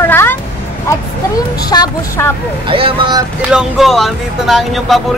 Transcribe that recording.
Restaurant, Extreme Shabu Shabu. Ayan mga Ilonggo, andito na ang inyong paborito.